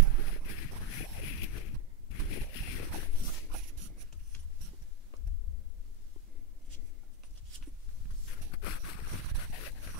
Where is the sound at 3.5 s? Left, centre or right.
Right.